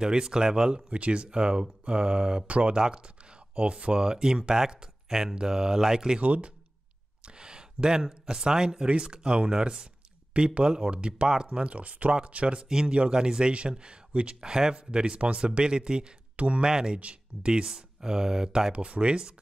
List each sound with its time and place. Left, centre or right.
0.0 s speech: centre
0.9 s speech: right; by 6.1 s centre
6.1 s speech: right
7.2 s a sound: right
8.8 s speech: right
12.5 s speech: centre
18.7 s speech: right